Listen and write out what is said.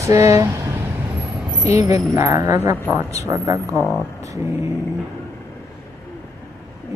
Се и веднага започва да готви.